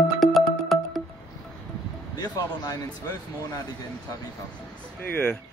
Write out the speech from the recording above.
Wir fordern einen 12-monatigen Tarifabschluss. Kollege.